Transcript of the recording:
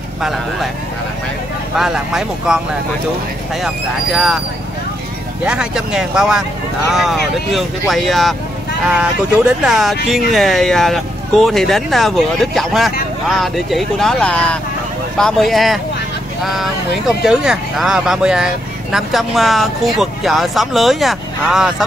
3 lạng 4 lạng. 3 lạng mấy một con nè cô chú thấy không, đã chưa? Giá 200.000 bao ăn. Đó, Đức Dương sẽ quay cô chú đến chuyên nghề cua thì đến vựa Đức Trọng ha. Địa chỉ của nó là 30A Nguyễn Công Trứ nha. Đó, 30A nằm trong khu vực chợ Xóm Lưới nha. Xóm.